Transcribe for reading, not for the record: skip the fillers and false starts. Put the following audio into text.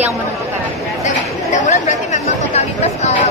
Yang menentukan. Teh Wulan berarti memang totalitas.